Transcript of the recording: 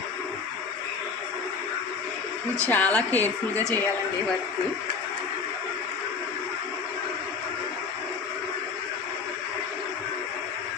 ఇది చాలా కేర్ఫుల్గా చేయాలండి వర్క్.